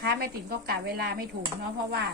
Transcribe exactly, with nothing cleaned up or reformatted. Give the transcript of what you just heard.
คะแม่ติ๋มก็กะเวลาไม่ถูกเนาะเพราะว่า